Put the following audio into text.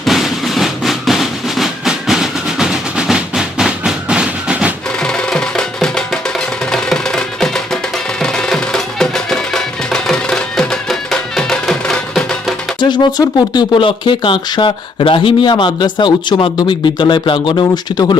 50 বছর পূর্তি উপলক্ষে কাঁকসা রাহিমিয়া মাদ্রাসা উচ্চ মাধ্যমিক বিদ্যালয় প্রাঙ্গণে অনুষ্ঠিত হল।